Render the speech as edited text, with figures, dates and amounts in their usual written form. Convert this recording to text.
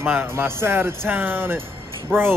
My side of town, and bro,